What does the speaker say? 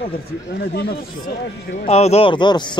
أنا ديما في السوق. دور دور.